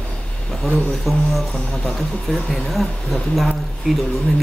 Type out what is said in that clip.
Bạn có độ không còn hoàn toàn tiếp xúc với đất nền nữa. Trường hợp thứ ba, khi đổ lún.